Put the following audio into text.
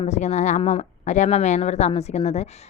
താമസിക്കുന്ന ഒരമ്മമ്മയാണ് ഇവിടെ താമസിക്കുന്നത്.